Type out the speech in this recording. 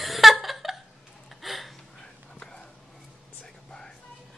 I'm gonna say goodbye.